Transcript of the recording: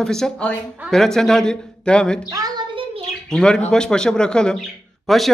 Nefes al. Alayım. Berat sen de hadi devam et. Ben alabilir miyim? Bunları bir baş başa bırakalım. Paşa.